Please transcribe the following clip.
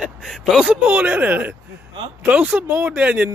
Throw some more down there. Huh? Throw some more down your.